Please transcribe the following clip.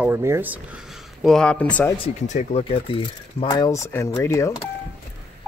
Power mirrors. We'll hop inside so you can take a look at the miles and radio.